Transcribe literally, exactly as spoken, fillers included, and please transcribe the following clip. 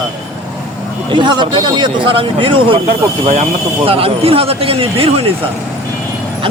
তিন হাজার টাকা নিয়ে তো স্যার আমি বেরও হইনি। সরকার করতে ভাই, আমরা তো স্যার, আমি তিন হাজার টাকা নিয়ে বের হইনি স্যার।